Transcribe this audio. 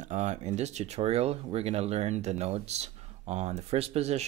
In this tutorial, we're going to learn the notes on the first position.